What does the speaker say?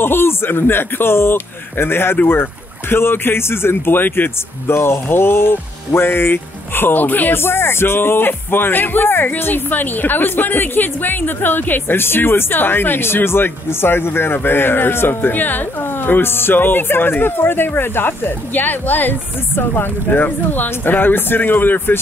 Holes and a neck hole, and they had to wear pillowcases and blankets the whole way home. Okay, it was so funny. It was really funny. I was one of the kids wearing the pillowcases. And she was tiny. Funny. She was like the size of Anavea or something. Yeah. It was so funny. I think that was before they were adopted. Yeah, it was. It was so long ago. Yep. It was a long time. And I was sitting over there fishing.